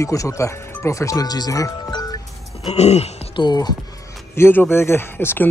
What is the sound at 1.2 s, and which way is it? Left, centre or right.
Speech, left.